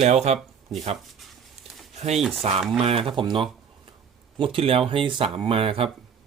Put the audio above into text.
แล้วครับนี่ครับ ให้3มาครับผมเนาะ งวดที่แล้วให้3มาครับ